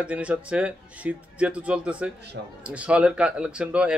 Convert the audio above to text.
জিনিস হচ্ছে শীত যেহেতু চলতেছে, শলের কালেকশনটাও।